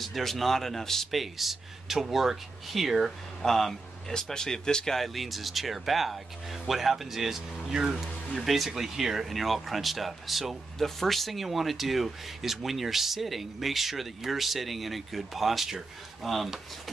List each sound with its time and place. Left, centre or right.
0.0 s speech: centre
1.2 s speech: centre
3.4 s speech: centre
4.9 s speech: centre
8.5 s speech: centre